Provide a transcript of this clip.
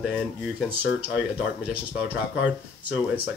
Then you can search out a Dark Magician spell trap card. So it's like